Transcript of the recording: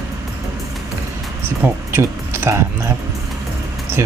16.3 นะครับ เซล